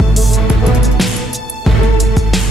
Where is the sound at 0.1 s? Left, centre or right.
Centre.